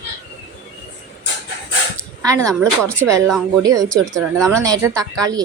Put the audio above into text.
ആണ് നമ്മൾ കുറച്ച് വെള്ളം കൂടി ഒഴിച്ച് കൊടുത്തിട്ടുണ്ട്. നമ്മൾ നേരത്തെ തക്കാളി.